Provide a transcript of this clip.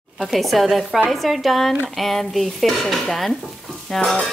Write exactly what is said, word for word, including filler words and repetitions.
Okay, so the fries are done and the fish is done. Now